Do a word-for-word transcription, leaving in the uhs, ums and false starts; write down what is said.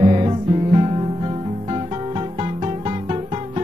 Blessing.